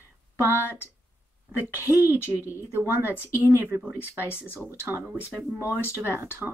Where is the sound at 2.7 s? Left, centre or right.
Right.